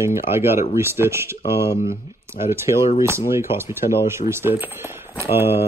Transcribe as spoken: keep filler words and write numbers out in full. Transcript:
I got it restitched um, at a tailor recently. It cost me ten dollars to restitch. Uh,